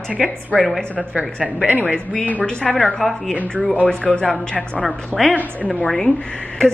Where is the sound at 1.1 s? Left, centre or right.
Right.